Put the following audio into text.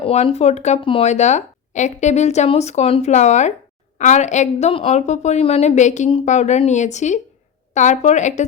1/4 cup ময়দা, 1 table চামচ cornflour আর একদম অল্প পরিমাণে বেকিং পাউডার নিয়েছি। তারপর একটা